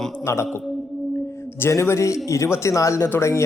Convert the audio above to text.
നടക്കും. ജനുവരി 24-ന് തുടങ്ങിയ.